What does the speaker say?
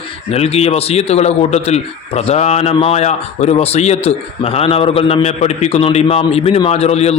നൽകിയ വസിയ്യത്തുകളുടെ കൂട്ടത്തിൽ പ്രധാനമായ ഒരു വസിയ്യത്ത് മഹാനവർകൾ നമ്മെ പഠിപ്പിക്കുന്നുണ്ട്. ഇമാം ഇബ്നു മാജ റളിയല്ലാഹു.